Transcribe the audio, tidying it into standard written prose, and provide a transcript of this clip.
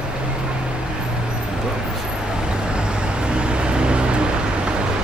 Vamos.